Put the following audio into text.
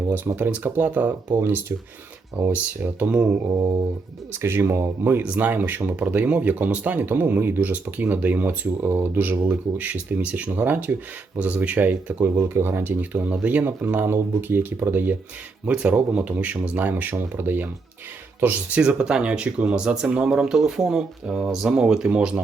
Материнська плата повністю. Ось тому, скажімо, ми знаємо, що ми продаємо, в якому стані, тому ми і дуже спокійно даємо цю дуже велику 6-місячну гарантію, бо зазвичай такої великої гарантії ніхто не надає на ноутбуки, які продає. Ми це робимо, тому що ми знаємо, що ми продаємо. Тож всі запитання очікуємо за цим номером телефону. Замовити можна.